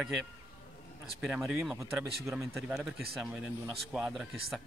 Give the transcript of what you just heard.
Che speriamo arrivi, ma potrebbe sicuramente arrivare perché stiamo vedendo una squadra che sta